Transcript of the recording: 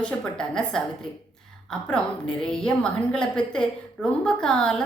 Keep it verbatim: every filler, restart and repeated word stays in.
சந்தோஷப்பட்டாங்க சாவித்ரி. அப்புறம் நிறைய மகன்களை பெற்று ரொம்ப காலம்.